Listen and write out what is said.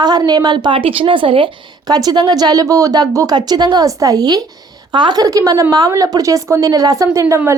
ఆహార నియమాలు పాటించినా సరే ఖచ్చితంగా జలుబు, దగ్గు ఖచ్చితంగా వస్తాయి. ఆఖరికి మనం మామూలు అప్పుడు చేసుకొని తినే రసం తినడం వల్ల.